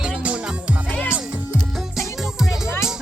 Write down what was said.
Inom muna akong kape.